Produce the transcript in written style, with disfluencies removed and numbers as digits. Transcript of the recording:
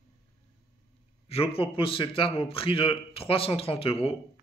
Je vous propose cet arbre au prix de 330 €.